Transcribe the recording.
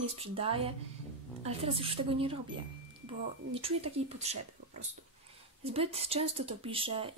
Nie sprzedaję, ale teraz już tego nie robię, bo nie czuję takiej potrzeby po prostu. Zbyt często to piszę.